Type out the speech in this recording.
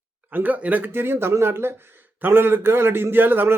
அங்கே எனக்கு தெரியும், தமிழ்நாட்டில் தமிழர் இருக்கிற இல்லாட்டி இந்தியாவில் தமிழர்.